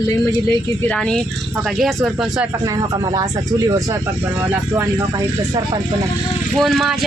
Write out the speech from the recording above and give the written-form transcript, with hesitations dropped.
लय म्हणजे लय किरकिर. आणि हो का गॅसवर पण स्वयंपाक नाही, हो का मला असा चुलीवर स्वयंपाक बनवावा लागतो. आणि हो का इथं सरपंच पण नाही. फोन माझ्या.